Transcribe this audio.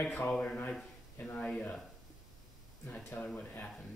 I call her and I tell her what happened.